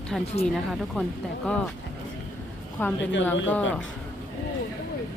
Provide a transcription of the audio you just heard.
ทันทีนะคะทุกคนแต่ก็ ความเป็นเมืองก็